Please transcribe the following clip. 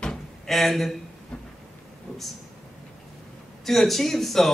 And to achieve so,